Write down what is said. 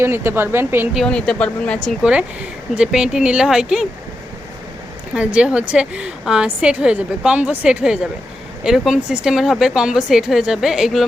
নিতে পারবেন, পেন্টিও নিতে পারবেন ম্যাচিং করে। যে পেন্টি নিলে হয় কি যে হচ্ছে সেট হয়ে যাবে, কম্বো সেট হয়ে যাবে, এরকম সিস্টেমের হবে, কম্বো সেট হয়ে যাবে। এগুলো।